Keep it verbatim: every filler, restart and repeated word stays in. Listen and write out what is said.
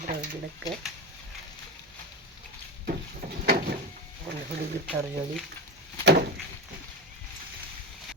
ಅವ್ರ ಗಿಡಕ್ಕೆ. ಒಂದು ಹುಡುಗಿ ಅವ್ರ ಜೋಡಿ.